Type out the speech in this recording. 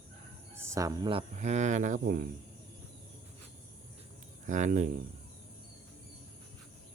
สำหรับ 5 นะครับผม 51